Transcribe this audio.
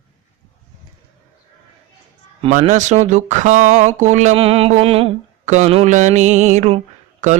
మనసు దుఃఖాకులంబును కనుల నీరు.